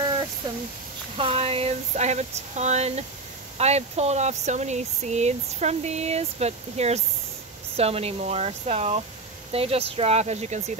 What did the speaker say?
Some chives. I have a ton. I have pulled off so many seeds from these, but here's so many more. So they just drop. As you can see,